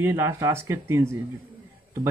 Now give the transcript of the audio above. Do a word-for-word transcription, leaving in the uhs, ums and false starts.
ये last task के तीन। तो।